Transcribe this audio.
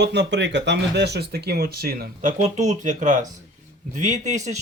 От, наприклад, там іде щось таким от чином. Так отут якраз 2000.